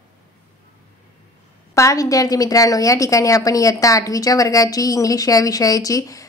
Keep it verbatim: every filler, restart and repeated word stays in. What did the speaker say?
पहा विद्यार्थी मित्रांनो, या ठिकाणी आपण इयत्ता आठवीच्या वर्गाची इंग्लिश या विषयाची.